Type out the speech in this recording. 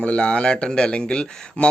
നമ്മൾ ലാലേട്ടന്റെ അല്ലെങ്കിൽ